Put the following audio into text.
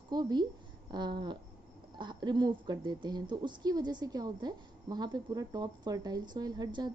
उसको भी रिमूव कर देते हैं। तो उसकी वजह से क्या होता है, वहाँ पे पूरा top fertile soil हट जाता।